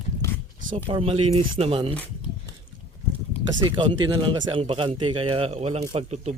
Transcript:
So far malinis naman. Kasi kaunti na lang kasi ang bakante kaya walang pagtutub.